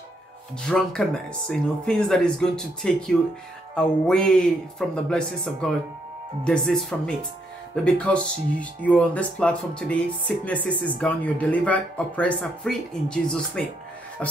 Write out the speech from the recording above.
Drunkenness, things that is going to take you away from the blessings of God, desist from it. But because you're on this platform today, sicknesses is gone, you're delivered, oppressed are freed in Jesus' name.